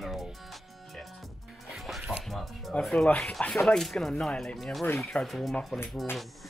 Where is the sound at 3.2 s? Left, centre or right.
Centre.